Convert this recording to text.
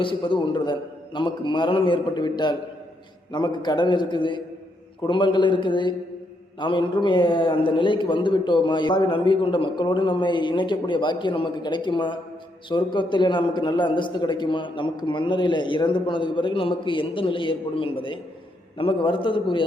யோசிப்பது ஒன்றுதான். நமக்கு மரணம் ஏற்பட்டு விட்டால் நமக்கு கடன் இருக்குது, குடும்பங்கள் இருக்குது, நாம் இன்றும் அந்த நிலைக்கு வந்து விட்டோமா? அல்லாஹ்வை நம்பிக்கொண்ட மக்களோடு நம்மை இணைக்கக்கூடிய பாக்கியம் நமக்கு கிடைக்குமா? சொர்க்கத்தில் நமக்கு நல்ல அந்தஸ்து கிடைக்குமா? நமக்கு மண்ணறையில் இறந்து போனதுக்கு பிறகு நமக்கு எந்த நிலை ஏற்படும் என்பதை நமக்கு வருத்தத்துக்குரிய.